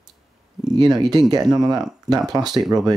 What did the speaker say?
You know, you didn't get none of that plastic rubbish.